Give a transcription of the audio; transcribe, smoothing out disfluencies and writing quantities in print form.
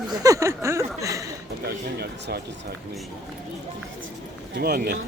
Bak erken geldik, sakin sakin gidiyor. Değil mi anne?